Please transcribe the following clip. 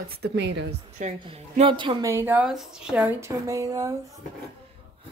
It's tomatoes, cherry tomatoes. No, tomatoes, cherry tomatoes.